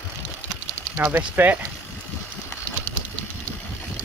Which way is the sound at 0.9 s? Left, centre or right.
Right.